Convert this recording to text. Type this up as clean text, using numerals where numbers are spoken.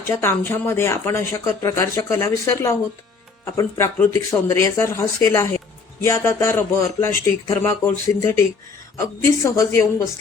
च्या तामझाममध्ये आपण अशा प्रकारच्या कला विसरलो आहोत. आपण प्राकृतिक सौंदर्याचा ऱ्हास केला आहे. यात आता rubber, plastic, thermocol, synthetic अगदी सहज येऊन बसले.